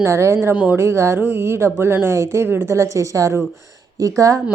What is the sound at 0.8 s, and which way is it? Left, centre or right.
Speech, right.